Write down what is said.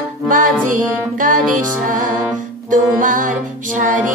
বাজে গাড়েসা তোমার শাড়ি।